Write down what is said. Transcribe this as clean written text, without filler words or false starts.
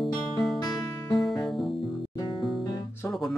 Solo con